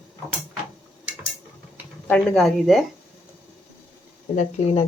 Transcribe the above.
ತಣ್ಣಗಾಗಿದೆ, ಎಲ್ಲ ಕ್ಲೀನಾಗಿ.